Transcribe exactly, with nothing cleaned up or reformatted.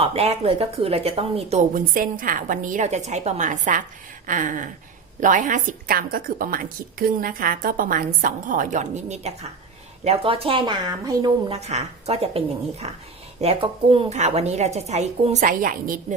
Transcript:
อบแรกเลยก็คือเราจะต้องมีตัววุ้นเส้นค่ะ วันนี้เราจะใช้ประมาณสักอ่าร้อยห้าสิบกรัมก็คือประมาณขีดครึ่งนะคะ ก็ประมาณสองห่อหย่อนนิดๆอะค่ะ แล้วก็แช่น้ำให้นุ่มนะคะ ก็จะเป็นอย่างนี้ค่ะ แล้วก็กุ้งค่ะ วันนี้เราจะใช้กุ้งไซส์ใหญ่นิดนึง